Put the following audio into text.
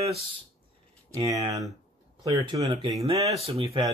this, and player 2 ended up getting this, and we've had